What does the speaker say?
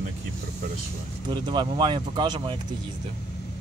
На Кіпр перейшли. Передавай, ми мамі покажемо, як ти їздив.